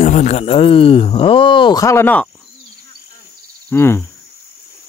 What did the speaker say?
ເພິ່ນກ່ອນ ໂອ້ ຄັກແລ້ວເນາະ.